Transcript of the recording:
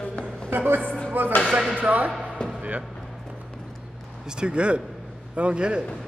That was that second try? Yeah. He's too good. I don't get it.